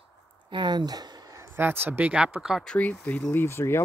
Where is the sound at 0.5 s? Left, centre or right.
Right.